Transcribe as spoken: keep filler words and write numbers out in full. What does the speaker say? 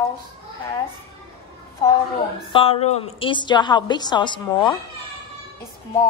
House has four rooms. Four room. Is your house big or small? It's small.